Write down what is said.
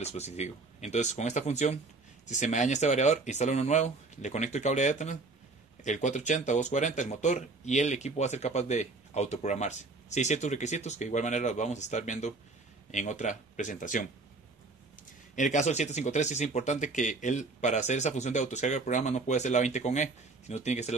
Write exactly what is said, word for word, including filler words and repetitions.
Dispositivo. Entonces, con esta función, si se me daña este variador, instalo uno nuevo, le conecto el cable de Ethernet, el cuatrocientos ochenta, doscientos cuarenta, el motor, y el equipo va a ser capaz de autoprogramarse. Sí hay ciertos requisitos que de igual manera los vamos a estar viendo en otra presentación. En el caso del siete cinco tres sí es importante que él, para hacer esa función de autodescarga del programa, no puede ser la veinte con E, sino tiene que ser